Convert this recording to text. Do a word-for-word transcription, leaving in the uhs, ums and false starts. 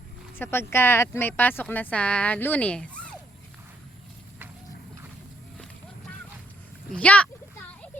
Sapagkat may pasok na sa Lunes. Ya!